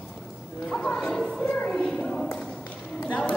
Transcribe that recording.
Come on, it's scary. That